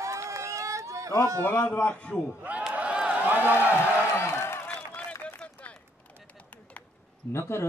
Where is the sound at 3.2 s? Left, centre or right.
Right.